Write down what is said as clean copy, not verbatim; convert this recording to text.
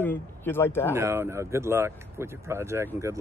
You'd like to add? No, no. Good luck with your project and good